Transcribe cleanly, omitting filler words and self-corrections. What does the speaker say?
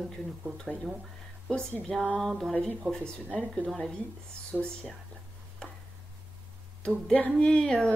Que nous côtoyons, aussi bien dans la vie professionnelle que dans la vie sociale. Donc, dernier